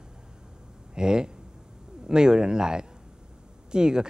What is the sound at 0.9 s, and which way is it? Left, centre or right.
Speech, right.